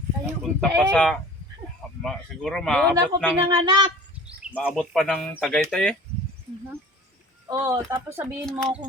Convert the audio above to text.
Punta pa sa siguro maabot Doon ako ng pinanganak. Maabot pa ng Tagaytay eh. Oh, tapos sabihin mo kung